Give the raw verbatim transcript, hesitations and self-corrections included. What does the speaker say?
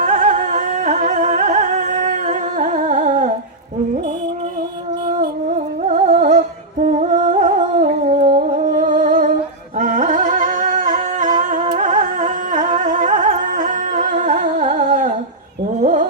ఓ, ఆ. ఓ.